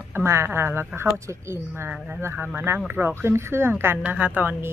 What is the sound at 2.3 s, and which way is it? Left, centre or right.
A woman's voice, centre.